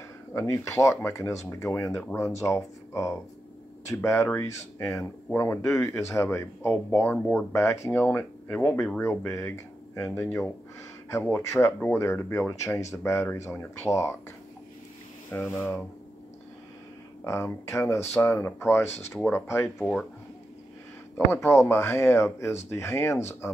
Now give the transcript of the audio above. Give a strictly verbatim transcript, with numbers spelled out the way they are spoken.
A new clock mechanism to go in that runs off of two batteries, and what I'm gonna do is have a old barn board backing on it. It won't be real big, and then you'll have a little trap door there to be able to change the batteries on your clock. And uh, I'm kind of assigning a price as to what I paid for it. The only problem I have is the hands I'm